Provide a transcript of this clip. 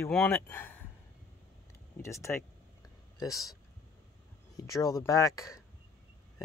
You want it, you just take this, you drill the back.